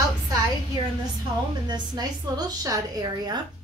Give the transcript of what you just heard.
Outside here in this home in this nice little shed area.